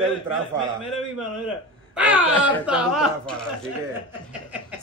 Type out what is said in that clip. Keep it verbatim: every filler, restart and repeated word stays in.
Es un tráfala. Mira mi mano, mira. Este es un tráfala, así que.